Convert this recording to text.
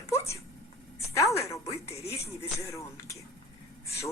Потім стали робити різні візерунки.